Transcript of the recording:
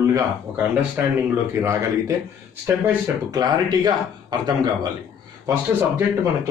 గా ఒక అండర్స్టాండింగ్లోకి రాగలిగితే step by step క్లారిటీగా అర్థం కావాలి. ఫస్ట్ సబ్జెక్ట్ మన.